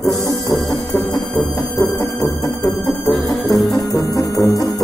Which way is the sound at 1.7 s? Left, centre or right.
Left.